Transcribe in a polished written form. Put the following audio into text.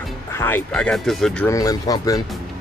Hype. I got this adrenaline pumping.